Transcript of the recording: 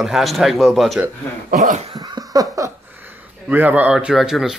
Hashtag low budget. We have our art director and his